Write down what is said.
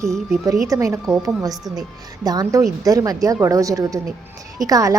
విపరీతమైన కోపం వస్తుంది. దాంతో ఇద్దరి మధ్య గొడవ జరుగుతుంది. ఇక అలా.